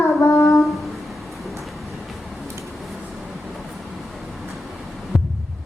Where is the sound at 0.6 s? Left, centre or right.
Centre.